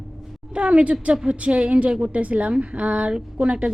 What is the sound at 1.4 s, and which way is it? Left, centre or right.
A woman's voice, right.